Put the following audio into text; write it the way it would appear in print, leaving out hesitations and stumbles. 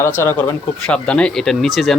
নাড়াচাড়া করবেন খুব সাবধানে, এটা নিচে যেন।